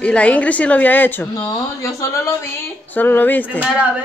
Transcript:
¿Y la Ingrid sí lo había hecho? No, yo solo lo vi. ¿Solo lo viste? Primera vez.